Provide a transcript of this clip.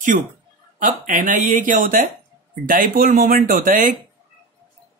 cube. अब NIA क्या होता है? डाइपोल मोमेंट होता है एक।